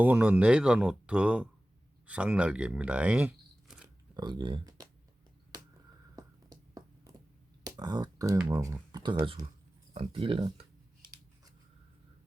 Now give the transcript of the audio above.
이거는 네이다노트 쌍날개입니다. 여기 아따 뭐 붙어가지고 안 뛸란다.